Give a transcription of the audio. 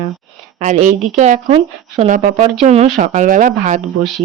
আর এইদিকে এখন সোনা পাপার জন্য সকালবেলা ভাত বসিয়ে।